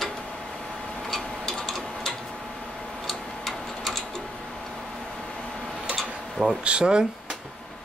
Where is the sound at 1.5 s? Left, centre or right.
Centre.